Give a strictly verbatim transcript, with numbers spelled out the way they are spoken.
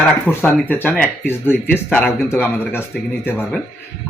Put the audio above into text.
যারা খুচরা নিতে চান এক পিস দুই পিস, তারাও কিন্তু আমাদের কাছ থেকে নিতে পারবেন।